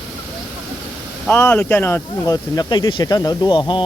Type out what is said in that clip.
Lub caij no nkaus txiv nraug qij twb siav tsawb ntawd dua ho.